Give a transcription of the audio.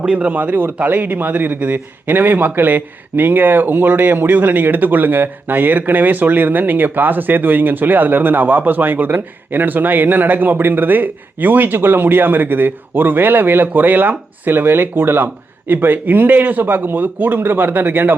அப்படின்ற மாதிரி ஒரு தலையிடி மாதிரி இருக்குது. எனவே மக்களே, நீங்கள் உங்களுடைய முடிவுகளை நீங்கள் எடுத்துக்கொள்ளுங்க. நான் ஏற்கனவே சொல்லியிருந்தேன், நீங்கள் காசை சேர்த்து வைங்கன்னு சொல்லி அதிலிருந்து நான் வாபஸ் வாங்கிக் கொள்கிறேன். என்னென்னு சொன்னால் என்ன நடக்கும் அப்படின்றது யூகிச்சு கொள்ள முடியாமல் இருக்குது. ஒரு வேளை வேலை குறையலாம், சில வேளை கூடலாம். இப்போ இன்றைய நியூஸை பார்க்கும்போது கூடுன்ற மாதிரி தான் இருக்கு. ஏன்டா?